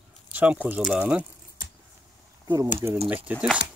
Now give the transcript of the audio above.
Çam kozalağının durumu görülmektedir.